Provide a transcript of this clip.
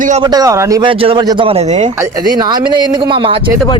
కాబట్టి కావరా నీ పైన చేతబడి చేద్దాం అనేది. అది నా మీద ఎందుకు మామ చేతబడి?